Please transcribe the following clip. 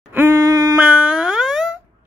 Ma.